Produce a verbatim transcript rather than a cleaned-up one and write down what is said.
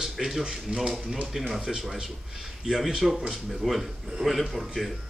Ellos no, no tienen acceso a eso. Y a mí eso pues me duele, me duele porque.